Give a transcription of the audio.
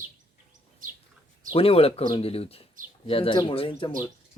कोणी ओळख करून दिली होती या जागेची? यांच्यामुळे.